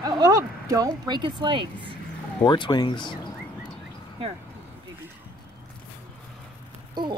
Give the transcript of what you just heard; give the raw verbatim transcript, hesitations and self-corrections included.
Oh, oh, don't break its legs. Or its wings. Here, baby.